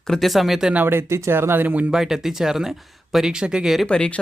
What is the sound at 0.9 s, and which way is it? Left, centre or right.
Speech, right.